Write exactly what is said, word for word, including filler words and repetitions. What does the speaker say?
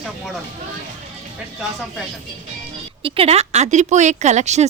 Model at Kasam Fashion. ఇక్కడ అదిరిపోయే collections.